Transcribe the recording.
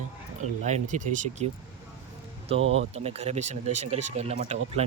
Live નથી થઈ શક્યું, તો તમે ઘરે બેસીને દર્શન કરી શકો એટલા માટે ઓફલાઈન.